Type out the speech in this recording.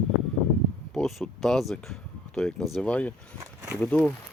Посуд, тазик, хто як називає. І веду.